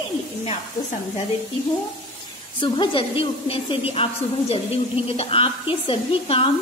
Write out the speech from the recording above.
लेकिन मैं आपको समझा देती हूँ। सुबह जल्दी उठने से, यदि आप सुबह जल्दी उठेंगे तो आपके सभी काम।